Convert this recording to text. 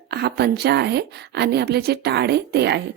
हा पंचा आहे आणि आपले जे टाळ आहे ते आहे.